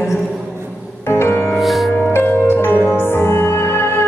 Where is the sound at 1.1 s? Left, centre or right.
Left.